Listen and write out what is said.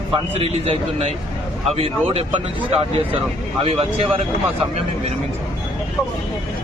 Funds release అవుతున్నాయి. అవి road ఎప్పటి నుంచి స్టార్ట్ చేస్తారు? అవి వచ్చే వరకు మా సమ్మె మేము విరమించాం.